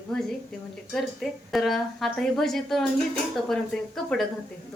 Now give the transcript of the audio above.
भजी, ते म्हणले करते. तर आता हे भजी तळून घेते, तोपर्यंत हे कपडे धुते.